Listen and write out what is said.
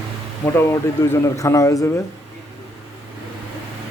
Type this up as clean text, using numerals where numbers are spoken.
মোটামুটি দুইজনের খানা হয়ে যাবে।